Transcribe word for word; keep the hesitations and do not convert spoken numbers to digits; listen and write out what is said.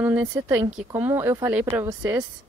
Nesse tanque. Como eu falei pra vocês,